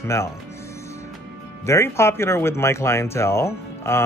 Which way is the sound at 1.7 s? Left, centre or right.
Centre.